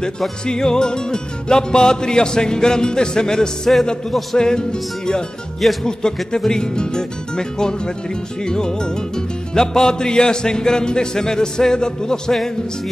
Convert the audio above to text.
De tu acción, la patria se engrandece merced a tu docencia y es justo que te brinde mejor retribución. La patria se engrandece merced a tu docencia.